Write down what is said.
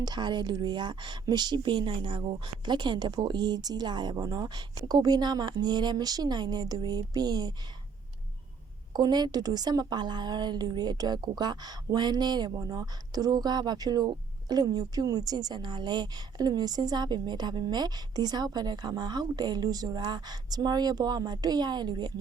ထားတဲ့လူတွေကမရှိပေးနိုင်တာကိုလက်ခံတတ်ဖို့အရေးကြီးလာတယ်ပေါ့နော်။ကိုယ့်ဘေးနားမှာအမြဲတမ်းမရှိနိုင်တဲ့သူတွေပြီးရင်ကိုယ်နဲ့တူတူဆက်မပါလာရတဲ့လူတွေအတွက်ကိုယ်ကဝမ်းနည်းတယ်ပေါ့နော်။သူတို့ကဘာဖြစ်လို့အဲ့လိုမျိုးပြုမူကျင့်ကြံတာလဲအဲ့လိုမျိုးစဉ်းစားပေမဲ့ဒါပေမဲ့ဒီစာကိုဖတ်တဲ့အခါမှာဟုတ်တယ်လူဆိုတာကျမတို့ရဲ့ဘဝမှာတွေ့ရတဲ့လူတွေ။